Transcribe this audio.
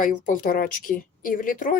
В полторачки і в літрові.